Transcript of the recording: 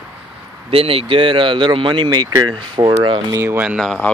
Been a good little money maker for me when I